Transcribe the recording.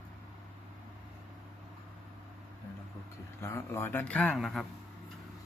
แล้วโอเคแล้วรอยด้านข้างนะครับ